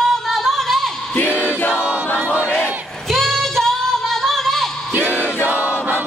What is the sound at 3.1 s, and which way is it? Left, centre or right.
Singing, centre.